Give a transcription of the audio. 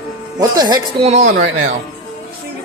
What the heck's going on right now?